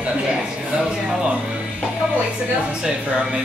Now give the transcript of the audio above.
Yeah. That was how long ago? A couple weeks ago. I was gonna say for our